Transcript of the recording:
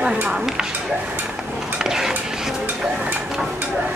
Varme.